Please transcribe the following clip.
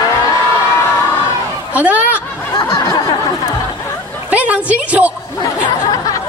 好的，非常清楚。